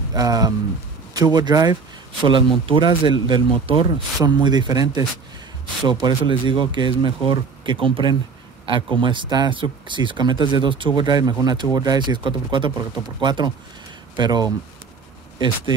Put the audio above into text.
Turbo drive. So las monturas del motor son muy diferentes. So por eso les digo que es mejor que compren a como está. Si su camioneta es de dos turbo drive, mejor una turbo drive. Si es 4x4, por 4x4. Pero.